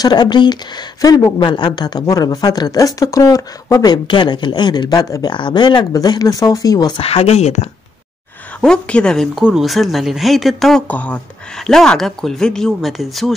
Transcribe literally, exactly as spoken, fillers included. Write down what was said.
أبريل. في المجمل أنت تمر بفترة استقرار، وبإمكانك الآن البدء بأعمالك بذهن صافي وصحة جيدة. وبكده بنكون وصلنا لنهاية التوقعات. لو عجبكم الفيديو ما تنسوش.